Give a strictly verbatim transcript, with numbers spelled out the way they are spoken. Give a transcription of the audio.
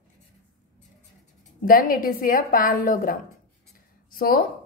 Then it is a parallelogram. So